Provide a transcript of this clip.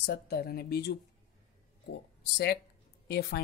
17 અને બીજું સેક એ ફાઇન્ડ.